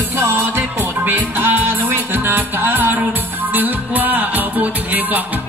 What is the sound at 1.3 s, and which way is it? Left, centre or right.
Music, right.